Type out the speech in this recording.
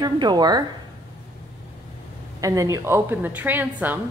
Door, and then you open the transom.